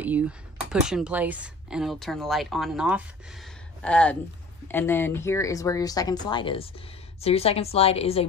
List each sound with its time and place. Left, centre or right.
0.0 s speech: centre